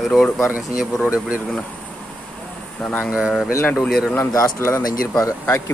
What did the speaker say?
Road பாருங்கள், Singapore road எப்படி இருக்குன்னு. நாங்கள் வெளிநாட்டு ஊழியர்கள்லாம் இந்த ஹாஸ்டலில் தான் தங்கியிருப்பாங்க. காக்கி.